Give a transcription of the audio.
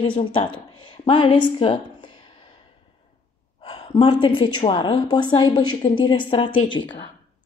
Rezultatul. Mai ales că Marte în Fecioară poate să aibă și gândire strategică.